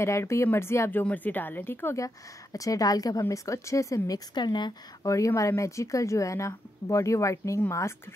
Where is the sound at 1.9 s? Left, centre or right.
Left.